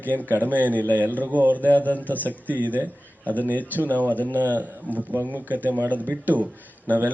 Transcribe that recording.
ಏನು ಕಡಿಮೆ ಏನಿಲ್ಲ, ಎಲ್ರಿಗೂ ಅವ್ರದ್ದೇ ಆದಂಥ ಶಕ್ತಿ ಇದೆ. ಅದನ್ನು ಹೆಚ್ಚು ನಾವು ಅದನ್ನು ಪ್ರಾಮುಖ್ಯತೆ ಮಾಡೋದು ಬಿಟ್ಟು ನಾವೆಲ್ಲ.